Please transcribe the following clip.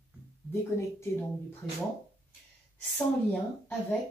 Déconnecté donc du présent, sans lien avec